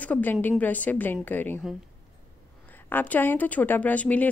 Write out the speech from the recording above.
इसको blending brush से blend कर रही हूँ। आप चाहें तो छोटा ब्रश भी ले।